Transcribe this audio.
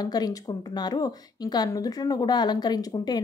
అలంకరించుకుంటున్నారు. ఇంకా నుదుటను కూడా అలంకరించుకుంటే.